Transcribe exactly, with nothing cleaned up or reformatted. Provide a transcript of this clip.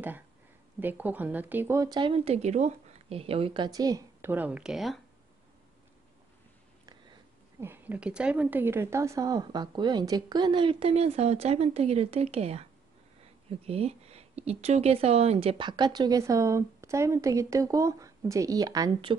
네 코 건너뛰고 짧은뜨기로 예, 여기까지 돌아올게요. 예, 이렇게 짧은뜨기를 떠서 왔고요. 이제 끈을 뜨면서 짧은뜨기를 뜰게요. 여기 이쪽에서 이제 바깥쪽에서 짧은뜨기 뜨고 이제 이 안쪽.